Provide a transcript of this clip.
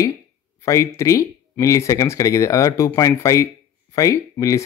53 milli seconds கிடைக்குது. அதாவது 2.55 milli.